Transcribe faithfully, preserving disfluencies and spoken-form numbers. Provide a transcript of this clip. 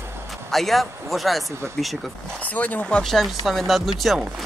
А я уважаю своих подписчиков. Сегодня мы пообщаемся с вами на одну тему.